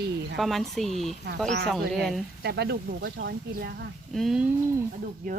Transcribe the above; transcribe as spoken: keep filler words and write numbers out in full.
ค่ะ ประมาณสี่ ค่ะ ก็อีกสองเดือน แต่ปลาดุกหนูก็ช้อนกินแล้วค่ะ อืม ปลาดุกเยอะ